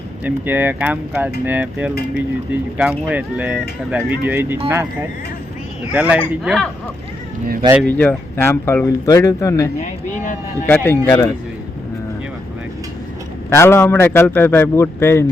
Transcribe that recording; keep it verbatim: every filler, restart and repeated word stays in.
કેમ કે કામકાજ ને પેલું બીજું ત્રીજું કામ હોય એટલે કદાચ વિડીયો એડિટ ના થાય, તો ચલાવી લીજો. ને ભાઈ બીજો જામફળ ઓલું તોડ્યું હતું ને એ કટિંગ કરે. હા. ચાલો, હમણાં કલ્પેશભાઈ બૂટ પહેરીને.